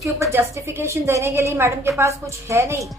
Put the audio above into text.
के ऊपर जस्टिफिकेशन देने के लिए मैडम के पास कुछ है नहीं।